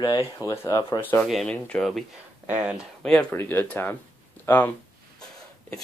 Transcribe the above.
With ProStar Gaming, Droby, and we had a pretty good time. If